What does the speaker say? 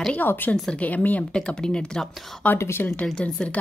நிறைய ஆப்ஷன்ஸ் இருக்குது. ME MTech அப்படின்னு எடுத்துட்டா ஆர்டிஃபிஷியல் இன்டெலிஜென்ஸ் இருக்குது.